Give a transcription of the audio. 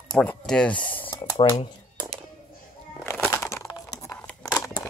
Break this ring.